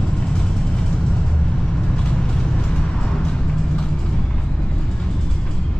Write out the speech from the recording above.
(no speech)